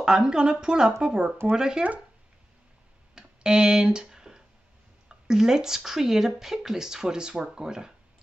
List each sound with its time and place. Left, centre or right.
0.0 s speech: centre
3.2 s a sound: centre
5.0 s speech: centre